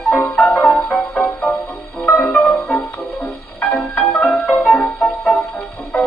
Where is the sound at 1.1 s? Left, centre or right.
Left.